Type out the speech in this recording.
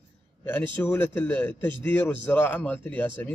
يعني سهولة التجدير والزراعة مالت الياسمين.